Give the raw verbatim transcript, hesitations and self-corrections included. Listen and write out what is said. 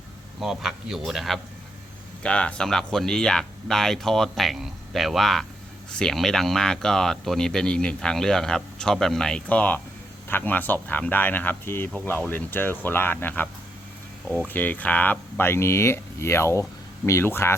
หม้อพักอยู่นะครับ ก็สำหรับคนที่อยากได้ท่อแต่ง แต่ว่าเสียงไม่ดังมากก็ตัวนี้เป็นอีกหนึ่งทางเลือกครับ ชอบแบบไหนก็ทักมาสอบถามได้นะครับ ที่พวกเราเรนเจอร์โคราชนะครับ โอเคครับ ใบนี้เดี๋ยวมีลูกค้า